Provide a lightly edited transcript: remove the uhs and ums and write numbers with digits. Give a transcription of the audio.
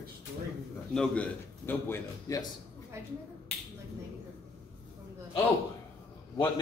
No good. No bueno. Yes. Why'd you make it like negative from the? Oh, what?